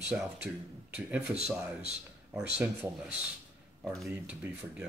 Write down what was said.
Himself to emphasize our sinfulness, our need to be forgiven.